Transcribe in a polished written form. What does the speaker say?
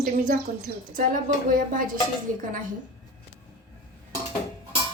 मी झाकून ठेवते. चला बघूया भाजी शिजली का नाही.